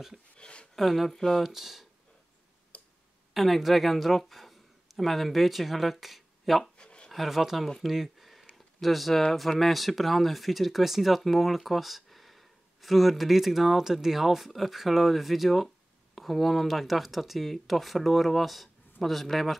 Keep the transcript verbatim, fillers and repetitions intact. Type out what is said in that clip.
Een upload. En ik drag en drop. En met een beetje geluk, ja, hervat hem opnieuw. Dus uh, voor mij een superhandige feature. Ik wist niet dat het mogelijk was. Vroeger delete ik dan altijd die half upgeloade video. Gewoon omdat ik dacht dat die toch verloren was. Maar dus blijkbaar.